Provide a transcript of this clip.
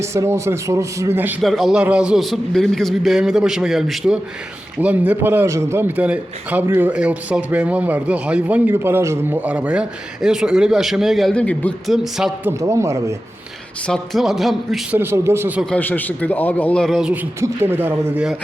Sene 10 sene sorunsuz biner. Allah razı olsun. Benim bir kez bir BMW'de başıma gelmişti o. Ulan ne para harcadım, tamam mı? Bir tane Cabrio E36 BMW'm vardı. Hayvan gibi para harcadım bu arabaya. En son öyle bir aşamaya geldim ki bıktım, sattım, tamam mı arabayı? Sattığım adam 3 sene sonra 4 sene sonra karşılaştık, dedi. Abi Allah razı olsun, tık demedi araba dedi ya.